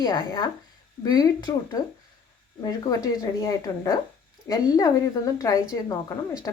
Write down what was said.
ആയ ബീട്രൂട്ട് മെഴുക്ക് പുരട്ടി റെഡിയായിട്ടുണ്ട്. എല്ലാവരും ഇതൊന്ന് ട്രൈ ചെയ്ത് നോക്കണം.